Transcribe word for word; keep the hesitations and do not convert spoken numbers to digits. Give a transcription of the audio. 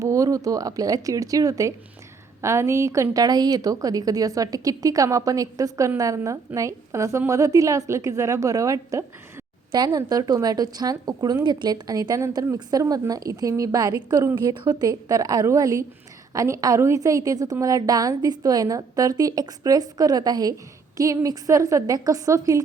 Bore होतो, आपल्याला चिडचिड होते आणि कंटाळाही येतो. कधी कधी असं वाटतं किती काम आपण एकटंच करणार ना, नाही, पण असं मदतीला असलं की जरा बरं वाटतं. त्यानंतर टोमॅटो छान उकडून घेतलेत आणि त्यानंतर मिक्सरमधनं इथे मी बारीक करून घेत होते. तर आरू आली आणि आरोहीचा इथे जो तुम्हाला डान्स दिसतो आहे ना, तर ती एक्सप्रेस करत आहे की मिक्सर सध्या कसं फील.